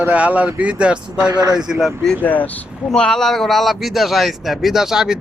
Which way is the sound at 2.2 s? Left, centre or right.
Left.